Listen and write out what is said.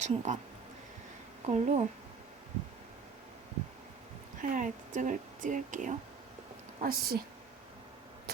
중간 걸로 하이라이트 찍을게요. 아씨.